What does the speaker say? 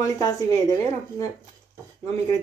Qualità si vede, vero? Non mi credete.